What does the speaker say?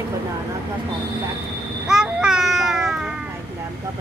बनाना का कॉम्पैक्ट मंगवाया है, माइग्लैम का।